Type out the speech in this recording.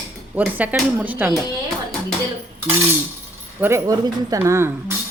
ஒரு செகண்டில் முடிச்சிட்டாங்க. ஒரே ஒரு விசில் தானா?